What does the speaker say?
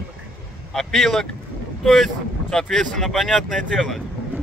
Опилок. То есть, соответственно, понятное дело.